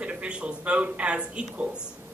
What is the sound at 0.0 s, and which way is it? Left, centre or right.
Speech, centre.